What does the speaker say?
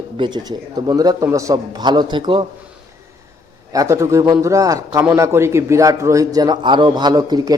বেঁচেছে। তো বন্ধুরা, তোমরা সব ভালো থেকো, এতটুকুই বন্ধুরা। আর কামনা করি কি বিরাট রোহিত যেন আরও ভালো ক্রিকেট।